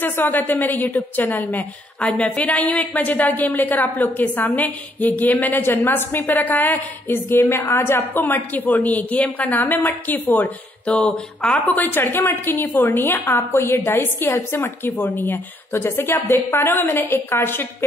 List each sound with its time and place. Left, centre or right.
0.0 s a woman's voice: left